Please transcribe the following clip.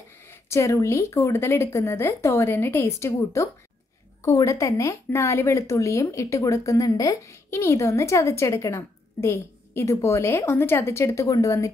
ചെറുള്ളി കൂടുതൽ എടുക്കുന്നത് തോരന് ടേസ്റ്റ് കൂട്ടും. കൂടെ തന്നെ 4 വെളുത്തുള്ളിയും ഇട്ട് കൊടുക്കുന്നുണ്ട്. ഇനി ഇതൊന്ന് ചതച്ചെടുക്കണം. ദേ ഇതുപോലെ ഒന്ന് ചതച്ചെടുത്ത് കൊണ്ടുവന്നിട്ട്.